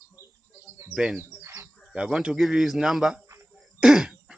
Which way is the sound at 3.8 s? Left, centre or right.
Centre.